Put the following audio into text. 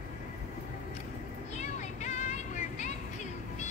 You and I were meant to be.